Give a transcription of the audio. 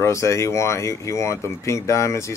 Bro said he want them pink diamonds. He